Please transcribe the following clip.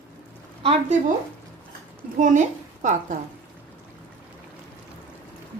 আর দেব ধনে পাতা।